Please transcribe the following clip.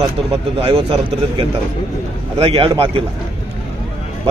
ಅಂತದ್ದು ಮತ್ತೊಂದು 50,000 ಅಂತದ್ದು ಗೆಲ್ತಾರೆ. ಅದ್ರಾಗ ಎರಡು ಮಾತಿಲ್ಲ.